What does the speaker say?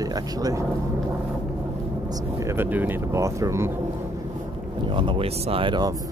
Actually. So if you ever do need a bathroom and you're on the west side of